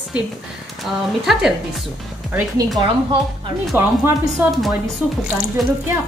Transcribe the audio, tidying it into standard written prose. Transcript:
মিঠাতেল দিছোঁ আৰু এইখিনি গৰম হওক। আৰু গৰম হোৱাৰ পিছত মই দিছোঁ শুকান জলকীয়া।